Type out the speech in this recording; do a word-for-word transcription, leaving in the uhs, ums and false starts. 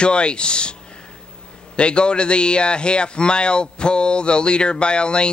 Choice. They go to the uh, half-mile pole, the leader by a length.